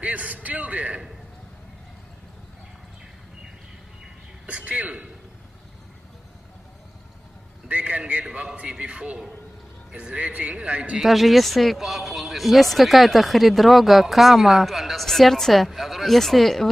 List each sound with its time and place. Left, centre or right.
0.0 s a man's voice: right
4.5 s speech: right
7.6 s a sound: right
8.4 s speech: right
11.0 s speech: centre